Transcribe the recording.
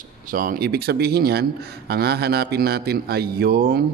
So, ang ibig sabihin yan, ang hahanapin natin ay yung